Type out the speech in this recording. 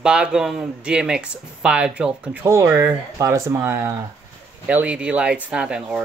Bagong DMX 512 controller para sa mga LED lights natin or